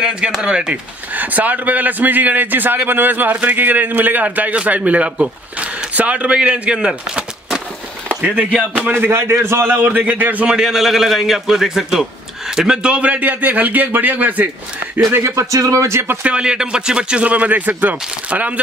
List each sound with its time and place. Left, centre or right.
0.0 s speech: centre
1.1 s a man's voice: right
8.9 s speech: right
9.7 s speech: right
10.4 s a man's voice: centre; by 14.5 s right
15.0 s speech: right
15.5 s speech: right
15.9 s speech: right
16.2 s speech: centre